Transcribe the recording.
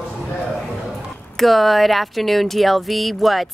Good afternoon, DLV. What's